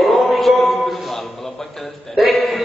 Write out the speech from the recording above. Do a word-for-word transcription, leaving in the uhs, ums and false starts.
Economico, Tecnico.